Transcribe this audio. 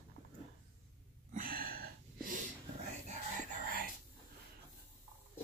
All right, all right, all right.